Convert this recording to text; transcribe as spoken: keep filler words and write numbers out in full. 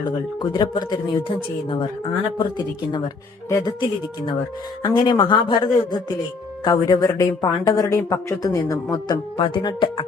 ആളുകൾ, കുതിരപ്പുറത്തിരുന്ന് യുദ്ധം ചെയ്യുന്നവർ, ആനപ്പുറത്തിരിക്കുന്നവർ, രഥത്തിലിരിക്കുന്നവർ. അങ്ങനെ മഹാഭാരത യുദ്ധത്തിലെ കൗരവരുടെയും പാണ്ഡവരുടെയും പക്ഷത്തു നിന്നും മൊത്തം പതിനെട്ട്.